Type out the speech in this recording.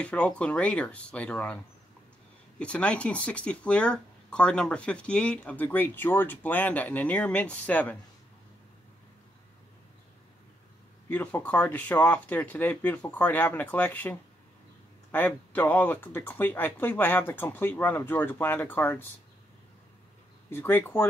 For the Oakland Raiders later on. It's a 1960 Fleer, card number 58 of the great George Blanda in a near mint 7. Beautiful card to show off there today. Beautiful card to have in the collection. I have all the complete, I believe I have the complete run of George Blanda cards. He's a great quarterback.